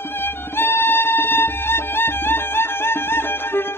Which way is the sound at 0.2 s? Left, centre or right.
Left.